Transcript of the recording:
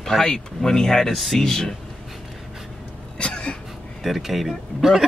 Pipe when he had a seizure. Dedicated. Bro,